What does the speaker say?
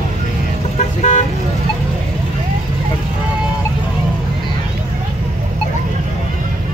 Man, is it convertible? Oh man.